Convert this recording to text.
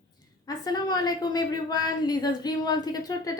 আসসালামু আলাইকুম everyone, Liza's dream world থেকে ছোট্ট।